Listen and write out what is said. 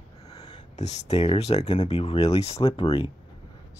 The stairs are going to be really slippery.